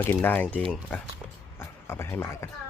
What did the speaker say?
กินได้จริงๆอ่ะ เอาไปให้หมากัน